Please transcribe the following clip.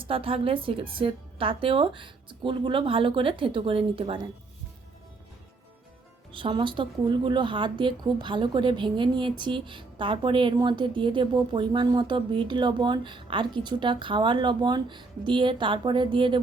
থাকলে সে তাতেও কুলগুলো ভালো করে থেতো করে নিতে পারেন। সমস্ত কুলগুলো হাত দিয়ে খুব ভালো করে ভেঙে নিয়েছি। তারপরে এর মধ্যে দিয়ে দেব পরিমাণ মতো বিট লবণ আর কিছুটা খাওয়ার লবণ দিয়ে তারপরে দিয়ে দেব।